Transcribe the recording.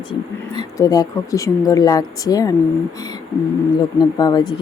তো দেখো কি সুন্দর লাগছে। আমি লোকনাথ বাবাজিকে।